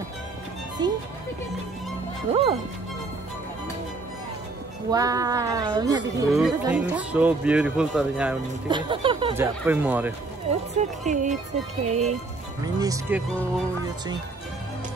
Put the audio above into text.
See? Oh. Wow. Looking so beautiful, तर यहाँ आउने बित्तिकै झ्याप्पै मऱ्यो। It's okay, it's okay. हामी निस्केको यो चाहिँ।